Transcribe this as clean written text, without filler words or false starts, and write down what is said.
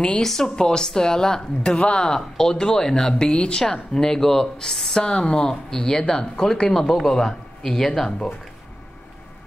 Nisu postojala dva odvojena bića, nego samo jedan. Koliko ima bogova? Jedan Bog.